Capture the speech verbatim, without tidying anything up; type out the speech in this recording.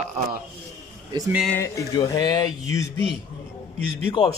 इसमें जो है U S B U S B का।